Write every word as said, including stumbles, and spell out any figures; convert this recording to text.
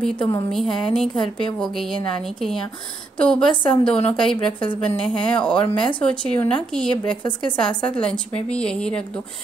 अभी तो मम्मी है नहीं घर पे, वो गई है नानी के यहाँ, तो बस हम दोनों का ही ब्रेकफास्ट बनने हैं। और मैं सोच रही हूँ ना कि ये ब्रेकफास्ट के साथ साथ लंच में भी यही रख दूँ।